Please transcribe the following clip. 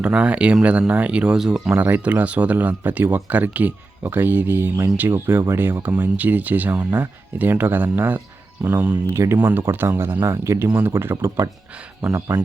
ఏం లేదన్నా, ఈరోజు మన రైతుల సోదరుల ప్రతి ఒక్కరికి ఒక ఇది మంచిగా ఉపయోగపడే ఒక మంచిది చేసామన్నా. ఇదేంటో కదన్నా, మనం గడ్డి మందు కొడతాం కదన్నా. గడ్డి మందు కొట్టేటప్పుడు మన పంట.